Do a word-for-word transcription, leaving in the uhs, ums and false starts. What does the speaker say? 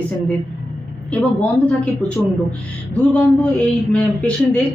পেশেন্টদের এবং গন্ধ থাকে প্রচণ্ড দুর্গন্ধ এই পেশেন্টদের।